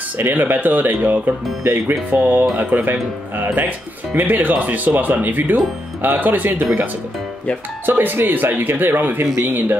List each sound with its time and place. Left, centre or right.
0.2 s speech: right
2.1 s speech: right